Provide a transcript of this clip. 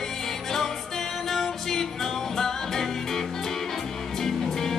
Baby, don't stand no cheating on my baby.